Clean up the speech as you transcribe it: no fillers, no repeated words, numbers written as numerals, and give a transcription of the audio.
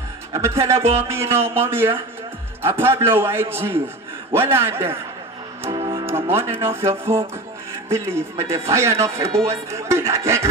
I'ma tell you about me now, mommy. A Pablo YG. Well on there. My money enough your fuck. Believe me, the fire enough your boys. Be not get.